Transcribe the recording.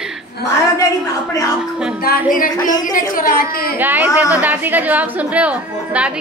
मारा डैडी मैं अपने आप को दादी रखी होगी ना चुरा के। गाइस देखो दादी का जवाब सुन रहे हो, दादी।